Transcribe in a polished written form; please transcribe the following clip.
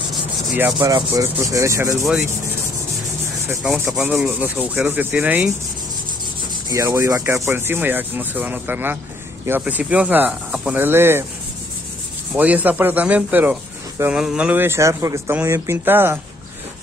Y ya para poder proceder a echar el body. Estamos tapando los agujeros que tiene ahí. Y ya el body va a quedar por encima, ya no se va a notar nada. Y al principio vamos a ponerle body a esta parte también, pero no le voy a echar porque está muy bien pintada.